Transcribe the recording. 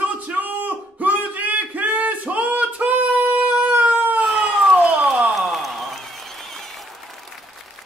長藤木所長。